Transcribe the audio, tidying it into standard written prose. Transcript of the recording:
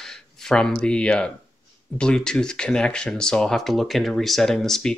from the Bluetooth connection, so I'll have to look into resetting the speaker.